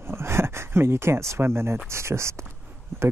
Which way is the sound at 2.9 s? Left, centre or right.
Right.